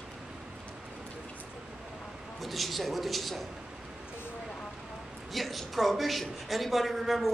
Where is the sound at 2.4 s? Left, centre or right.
Centre.